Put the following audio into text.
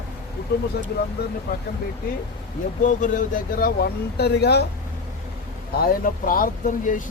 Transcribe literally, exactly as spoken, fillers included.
కుటుంబ సభ్యులందరినీ పక్కన పెట్టి యబ్బోకు రేవు దగ్గర ఒంటరిగా ఆయన ప్రార్థన చేసి.